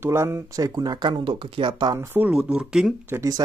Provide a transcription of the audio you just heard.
Kebetulan saya gunakan untuk kegiatan full woodworking, jadi saya